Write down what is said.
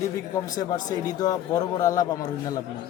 GDP কমছে বাড়ছে, এটি তো বড় বড় আলাপ আমার হইনা লাভ নেই।